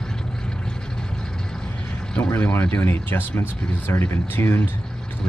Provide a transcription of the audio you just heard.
Don't really want to do any adjustments because it's already been tuned to the way.